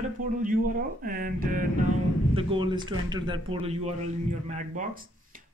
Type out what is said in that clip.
A portal URL, and now the goal is to enter that portal URL in your MagBox.